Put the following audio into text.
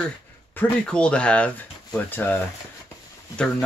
Pretty cool to have, but they're